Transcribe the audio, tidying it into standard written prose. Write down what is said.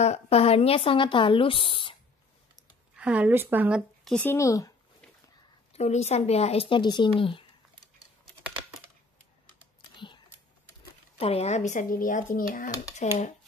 Bahannya sangat halus. Halus banget di sini. Tulisan BHS-nya di sini. Bentar ya, bisa dilihat ini ya. Saya